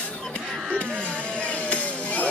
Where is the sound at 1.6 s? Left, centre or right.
Left.